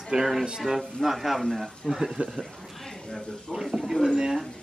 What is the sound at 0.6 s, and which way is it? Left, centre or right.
A woman's voice, centre.